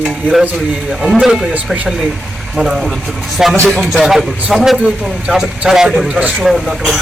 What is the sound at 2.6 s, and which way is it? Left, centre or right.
Speech, centre.